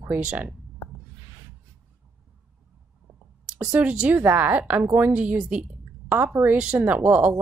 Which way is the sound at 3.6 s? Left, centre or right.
Centre.